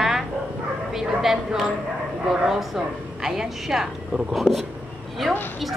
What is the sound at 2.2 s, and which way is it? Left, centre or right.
A woman's voice, centre.